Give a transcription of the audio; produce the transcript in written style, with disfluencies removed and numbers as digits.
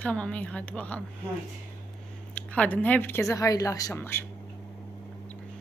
Tamam iyi, hadi bakalım. Haydi. Hadi herkese hayırlı akşamlar.